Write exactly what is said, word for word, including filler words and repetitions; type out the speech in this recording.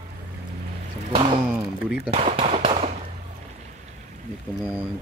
Son como duritas. Y como